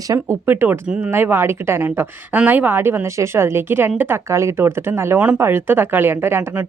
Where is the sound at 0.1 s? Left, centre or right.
Right.